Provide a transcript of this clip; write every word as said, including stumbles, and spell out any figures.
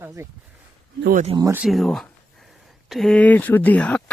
જુઓ તે મરસી જુઓ, ઠેઠ સુધી.